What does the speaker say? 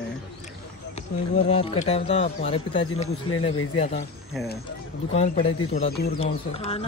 तो एक बार रात का टाइम था, हमारे पिताजी ने कुछ लेने भेज दिया था। दुकान पड़ी थी थोड़ा दूर गांव से।